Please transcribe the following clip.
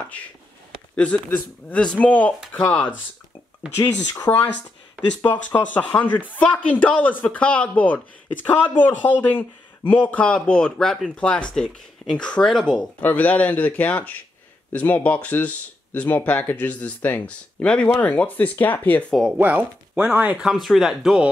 There's more cards. Jesus Christ, this box costs 100 fucking dollars for cardboard. It's cardboard holding more cardboard wrapped in plastic. Incredible. Over that end of the couch, there's more boxes, there's more packages, there's things. You may be wondering, what's this gap here for? Well, when I come through that door,